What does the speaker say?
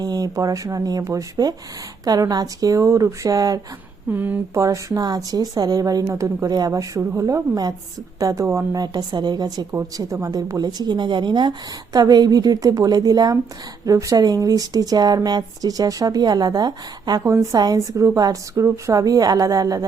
পড়াশোনা নিয়ে বসবে, কারণ আজকেও রূপসার পড়াশোনা আছে। স্যারের বাড়ি নতুন করে আবার শুরু হলো। ম্যাথসটা তো অন্য একটা স্যারের কাছে করছে, তোমাদের বলেছি কিনা জানি না, তবে এই ভিডিওতে বলে দিলাম। রূপসার English teacher, maths teacher সবই আলাদা। এখন science group, arts group সবই আলাদা আলাদা।